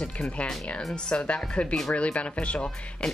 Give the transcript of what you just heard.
Companion, so that could be really beneficial. And